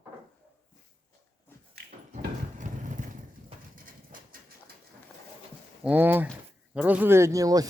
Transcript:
О, розвиднілось.